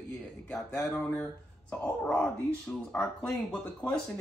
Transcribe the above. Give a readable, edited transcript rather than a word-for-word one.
Yeah, it got that on there. So overall, these shoes are clean, but the question